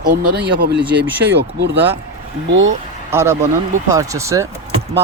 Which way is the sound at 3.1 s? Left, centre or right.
Centre.